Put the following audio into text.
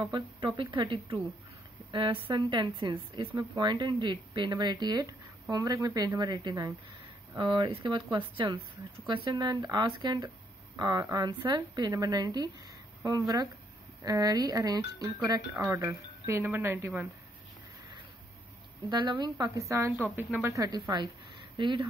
Topic 32 sentences, इसमें point and read page number 88, homework में page number 89। और इसके बाद questions, question and ask and answer page number 90, homework rearrange in correct order page number 91। The loving Pakistan topic number 35, read.